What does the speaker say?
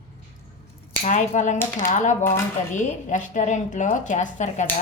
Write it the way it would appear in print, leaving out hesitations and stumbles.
కాయ పలంగా చాలా బాగుంటుంది. రెస్టారెంట్లో చేస్తారు కదా.